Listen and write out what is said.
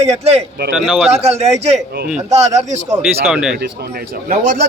घेतले तर 90 लाखाला द्यायचे आणि 10,000 डिस्काउंट. डिस्काउंट आहे. डिस्काउंट द्यायचा. 90ला.